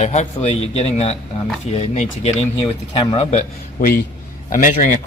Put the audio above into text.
Hopefully you're getting that if you need to get in here with the camera, but we are measuring.